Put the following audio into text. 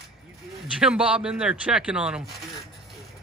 Jim Bob in there checking on them.